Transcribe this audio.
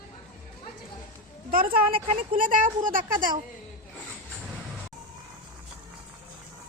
দরজা অনেকখানি খুলে দাও, পুরো ধাক্কা দাও।